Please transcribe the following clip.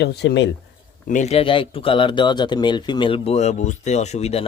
হচ্ছে মেল, মেলটার গায়ে একটু কালার দেওয়া যাতে মেল ফিমেল বুঝতে অসুবিধা না।